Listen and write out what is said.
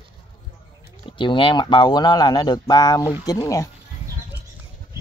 Cái chiều ngang mặt bầu của nó là nó được 39 nha.